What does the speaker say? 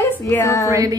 Yeah. So pretty.